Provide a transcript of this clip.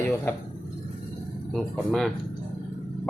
อยู่ครับ ฝนมา